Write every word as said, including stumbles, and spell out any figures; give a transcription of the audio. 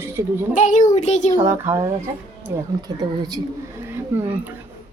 বসেছি দুজনে, সবার খাওয়া হয়ে গেছে, এই এখন খেতে বসেছি। হুম।